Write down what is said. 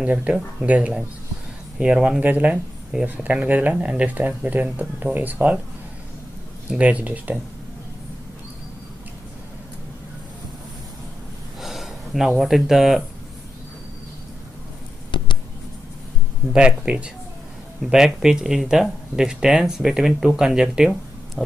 Consecutive gauge lines. Here one gauge line, here second gauge line, and distance between the two is called gauge distance. Now what is the back pitch? Back pitch is the distance between two consecutive